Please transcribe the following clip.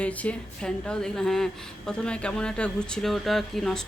হয়েছে। ফ্যানটাও দেখলাম, হ্যাঁ, প্রথমে কেমন একটা ঘুরছিলো, ওটা কি নষ্ট।